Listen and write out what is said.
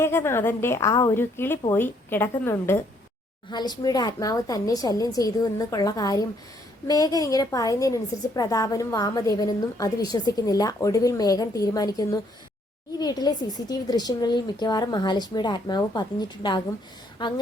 മേഘനാഥന്റെ ആ ഒരു കിളി പോയി കിടക്കുന്നുണ്ട്. മഹാലക്ഷ്മിയുടെ ആത്മാവ് തന്നെ ശല്യം ചെയ്തു എന്നുള്ള കാര്യം മേഘൻ ഇങ്ങനെ പറയുന്നതിനനുസരിച്ച് പ്രതാപനും വാമദേവനൊന്നും അത് വിശ്വസിക്കുന്നില്ല. ഒടുവിൽ മേഘൻ തീരുമാനിക്കുന്നു, ഈ വീട്ടിലെ CCTV ദൃശ്യങ്ങളിൽ മിക്കവാറും മഹാലക്ഷ്മിയുടെ ആത്മാവ് പതിഞ്ഞിട്ടുണ്ടാകും.